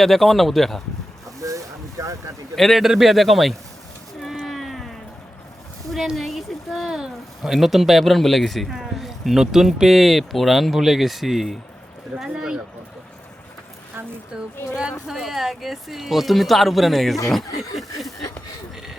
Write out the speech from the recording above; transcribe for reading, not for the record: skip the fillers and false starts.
বিয়া কমান না বুঝু এটা। এটার বিয়া দে কমাই। পুরান হয়ে গেছে তো। নতুন পায়ে পুরান ভুলে গেছি, নতুন পেয়ে পুরান ভুলে গেছি। ভালোই। আমি তো পুরান হয়ে গেছি। ও, তুমি তো আরো পুরান হয়ে গেছো।